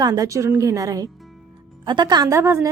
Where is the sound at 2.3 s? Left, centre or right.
Right.